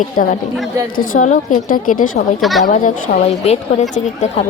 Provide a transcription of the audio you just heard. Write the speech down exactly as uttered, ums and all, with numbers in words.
কেকটা কাটি। তো চলো কেকটা কেটে সবাইকে দেওয়া যাক, সবাই ওয়েট করেছে কেকটা খাবে।